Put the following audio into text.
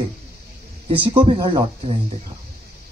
किसी को भी घर लौटते नहीं देखा।